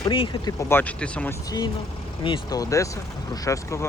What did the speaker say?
Приїхати, побачити самостійно місто Одеса, Грушевського.